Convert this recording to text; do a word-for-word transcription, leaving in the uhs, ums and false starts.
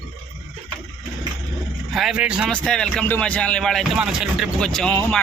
Hi friends, నమస్తే, welcome to my channel. ఇవాళ అయితే మనం చెరుకు ట్రిప్కి వచ్చాము. మా.